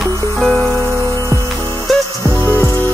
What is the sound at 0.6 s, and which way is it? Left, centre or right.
Music, right.